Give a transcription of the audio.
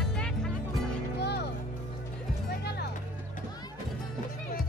কই গেল?